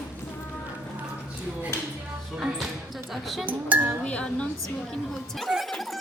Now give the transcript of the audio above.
Introduction. We are non-smoking hotel.